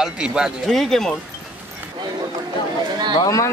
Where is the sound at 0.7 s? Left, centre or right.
Centre.